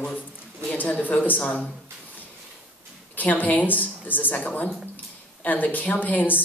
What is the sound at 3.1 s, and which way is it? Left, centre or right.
Speech, left.